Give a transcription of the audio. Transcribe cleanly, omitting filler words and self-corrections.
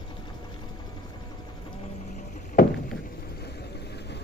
(no speech)